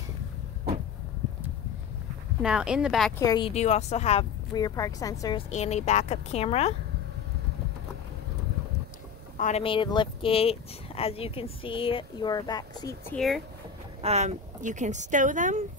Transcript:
Now in the back here, you do also have rear park sensors and a backup camera. Automated lift gate. As you can see, your back seats here. You can stow them.